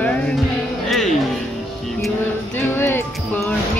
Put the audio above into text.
Hey, He will do it for me.